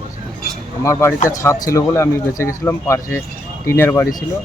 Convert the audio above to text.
আমার বাড়িতে ছাদ ছিল বলে আমি বেঁচে গেছিলাম, পাশে টিনের বাড়ি ছিল।